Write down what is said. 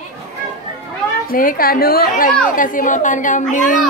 Nih Kanu lagi kasih makan kambing.